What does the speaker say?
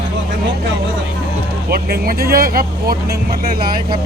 โหวตหนึ่งมันเยอะๆครับโหวตหนึ่งมันหลายๆครับ